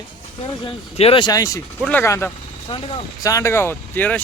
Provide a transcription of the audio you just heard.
1380. कुठला कांदा? सांडगाव. 1300.